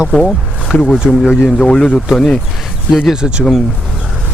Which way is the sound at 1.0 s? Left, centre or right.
Centre.